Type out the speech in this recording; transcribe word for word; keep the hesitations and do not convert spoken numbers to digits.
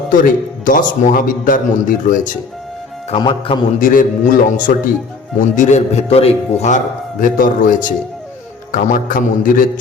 চত্বরে দশ মহাবিদ্যার মন্দির রয়েছে। কামাখ্যা মন্দিরের মূল অংশটি মন্দিরের ভেতরে গুহার ভেতর রয়েছে। কামাখ্যা মন্দিরের।